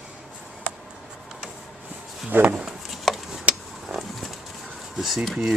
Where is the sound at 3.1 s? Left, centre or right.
Centre.